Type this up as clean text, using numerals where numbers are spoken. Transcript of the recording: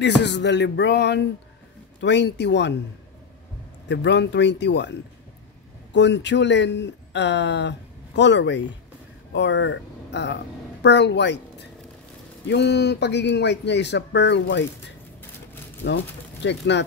This is the LeBron 21. LeBron 21 Conchulin colorway or pearl white. Yung pagiging white niya is a pearl white. No? Check natin.